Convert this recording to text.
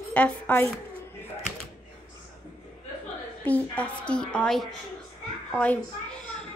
F I B F D I I.